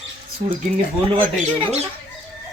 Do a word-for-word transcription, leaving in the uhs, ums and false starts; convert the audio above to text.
చూడు, గిన్ని బోర్లు పడ్డాయి చూడు.